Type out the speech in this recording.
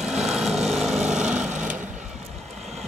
(no speech)